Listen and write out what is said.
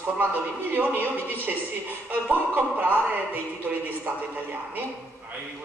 Trasformandovi in milioni, io vi dicessi: vuoi comprare dei titoli di Stato italiani? I